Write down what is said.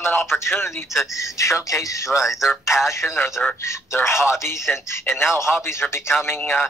An opportunity to showcase their passion or their hobbies, and now hobbies are becoming